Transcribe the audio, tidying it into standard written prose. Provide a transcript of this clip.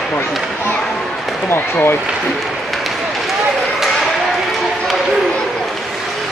Come on, Troy.